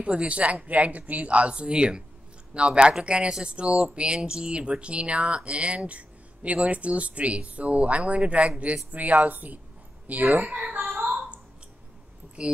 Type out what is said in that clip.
Position and drag the trees also here. Now back to Kani Asset Store, PNG, Burkina, and we're going to choose tree. So I'm going to drag this tree also here. Okay,